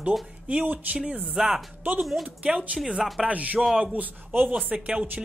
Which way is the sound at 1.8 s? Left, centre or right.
Right.